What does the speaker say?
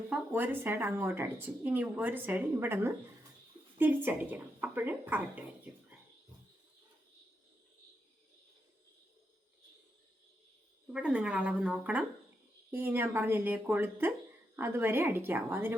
ഇപ്പം ഒരു സൈഡ് അങ്ങോട്ട് അടിച്ചു, ഇനി ഒരു സൈഡ് ഇവിടെ നിന്ന് തിരിച്ചടിക്കണം. അപ്പോൾ കറക്റ്റായിരിക്കും. ഇവിടെ നിങ്ങൾ അളവ് നോക്കണം. ഈ ഞാൻ പറഞ്ഞില്ലേ കൊളുത്ത് അതുവരെ അടിക്കാവൂ. അതിന്.